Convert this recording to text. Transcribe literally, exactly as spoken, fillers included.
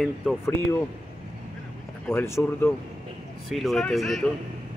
Frío, coge el zurdo, sí lo ve T V YouTube.